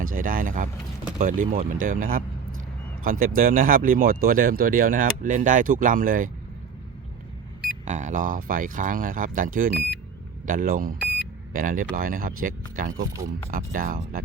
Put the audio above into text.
ใช้ได้นะครับ เปิดรีโมทเหมือนเดิมนะครับ คอนเซปต์เดิมนะครับ รีโมทตัวเดิมตัวเดียวนะครับ เล่นได้ทุกลำเลย รอไฟค้างนะครับ ดันขึ้น ดันลง เป็นอันเรียบร้อยนะครับ เช็คการควบคุม up down ลัด